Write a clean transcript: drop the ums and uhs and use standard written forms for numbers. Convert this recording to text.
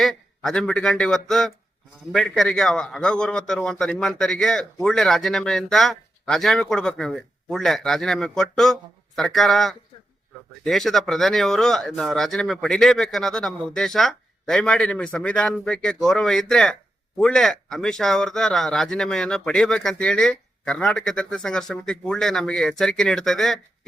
ಅದನ್ನ ಬಿಟ್ಕೊಂಡು ಇವತ್ತು ಅಂಬೇಡ್ಕರಿಗೆ ಅಗೌರವ ತರುವಂತ ನಿಮ್ಮಂತರಿಗೆ ಕೂಡಲೇ ರಾಜೀನಾಮೆಯಿಂದ ರಾಜೀನಾಮೆ ಕೊಡ್ಬೇಕು. ನೀವು ಕೂಡಲೇ ರಾಜೀನಾಮೆ ಕೊಟ್ಟು ಸರ್ಕಾರ, ದೇಶದ ಪ್ರಧಾನಿಯವರು ರಾಜೀನಾಮೆ ಪಡಿಲೇಬೇಕನ್ನೋದು ನಮ್ಮ ಉದ್ದೇಶ. ದಯಮಾಡಿ ನಿಮಗೆ ಸಂವಿಧಾನದ ಬಗ್ಗೆ ಗೌರವ ಇದ್ರೆ ಕೂಡಲೇ ಅಮಿತ್ ಶಾ ಅವರದ ರಾಜೀನಾಮೆಯನ್ನು ಪಡೆಯಬೇಕಂತ ಹೇಳಿ ಕರ್ನಾಟಕ ದಲಿತ ಸಂಘರ್ಷ ಸಮಿತಿ ಕೂಡಲೇ ನಮಗೆ ಎಚ್ಚರಿಕೆ ನೀಡ್ತದೆ.